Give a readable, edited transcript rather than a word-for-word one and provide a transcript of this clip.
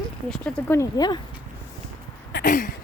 Jeszcze tego nie wiem.